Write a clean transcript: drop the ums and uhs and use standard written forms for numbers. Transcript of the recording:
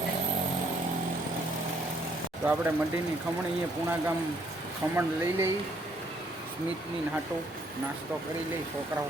તો આપણે મઢીની ખમણી પૂણા ગામ ખમણ લઈ લઈ, સ્મિતની નાટો નાસ્તો કરી લઈ છોકરાઓ.